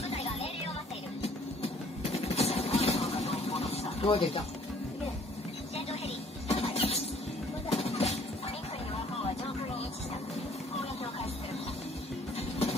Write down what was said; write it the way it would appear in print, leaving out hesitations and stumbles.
動いてきた。